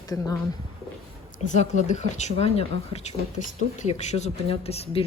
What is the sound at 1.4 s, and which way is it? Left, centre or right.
Speech, left.